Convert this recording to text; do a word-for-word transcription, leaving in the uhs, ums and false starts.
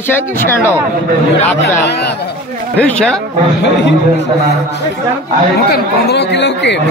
କି ଷେଣ୍ଡ ଆପେ ଆପେ ହେଇ। ପନ୍ଦର କିଲୋ କେ।